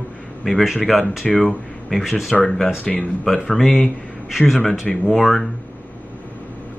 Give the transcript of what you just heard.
Maybe I should have gotten two. Maybe I should start investing. But for me, shoes are meant to be worn.